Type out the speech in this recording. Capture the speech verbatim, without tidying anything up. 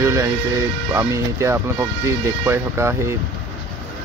আহিছে। আমি এতিয়া আপোনালোকক যি দেখুৱাই থকা সেই।